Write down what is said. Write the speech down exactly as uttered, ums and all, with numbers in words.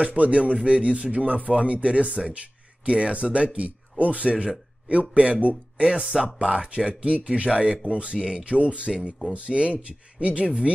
Nós podemos ver isso de uma forma interessante, que é essa daqui. Ou seja, eu pego essa parte aqui, que já é consciente ou semiconsciente, e divido.